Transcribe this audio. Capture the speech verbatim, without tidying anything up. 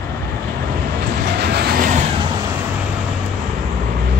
(no speech)